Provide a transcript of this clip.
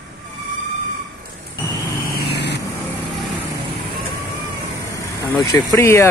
La noche fría.